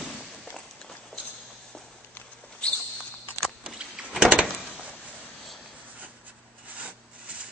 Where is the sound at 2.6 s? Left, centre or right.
Centre.